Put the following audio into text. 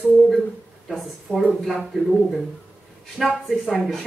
Zogen, das ist voll und glatt gelogen, schnappt sich sein Geschenk.